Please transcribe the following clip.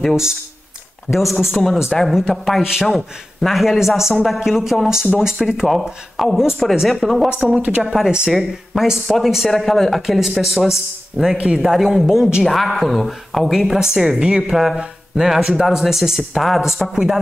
Deus. Deus costuma nos dar muita paixão na realização daquilo que é o nosso dom espiritual. Alguns, por exemplo, não gostam muito de aparecer, mas podem ser aquelas pessoas, né, que dariam um bom diácono, alguém para servir, para, né, ajudar os necessitados, para cuidar.